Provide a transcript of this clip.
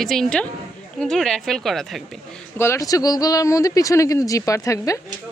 ডিজাইনটা কিন্তু র্যাফেল করা থাকবে। গলাটা হচ্ছে গোল গলার মধ্যে, পিছনে কিন্তু জিপার থাকবে।